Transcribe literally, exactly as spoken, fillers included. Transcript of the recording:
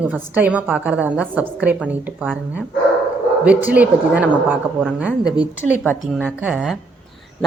நீங்கள் ஃபஸ்ட் டைமாக பார்க்குறதா இருந்தால் சப்ஸ்கிரைப் பண்ணிக்கிட்டு பாருங்கள். வெற்றிலை பற்றி தான் நம்ம பார்க்க போகிறோங்க. இந்த வெற்றிலை பார்த்திங்கனாக்க.